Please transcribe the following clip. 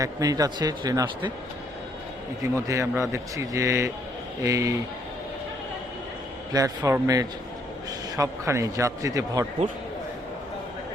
1 minute আছে train আসতে। ইতিমধ্যে আমরা দেখছি যে এই প্ল্যাটফর্মের সবখানেই যাত্রীতে ভরপুর।